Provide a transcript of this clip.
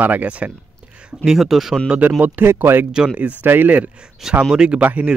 মারা গেছেন। নিহত সৈন্যদের মধ্যে কয়েকজন ইসরায়েলের সামরিক বাহিনীর।